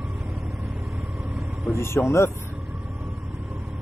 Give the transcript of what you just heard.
Position 9.